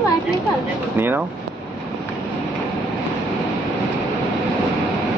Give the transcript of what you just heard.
নিয়ে নাও।